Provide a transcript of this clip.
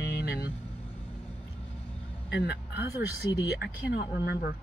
And the other CD, I cannot remember.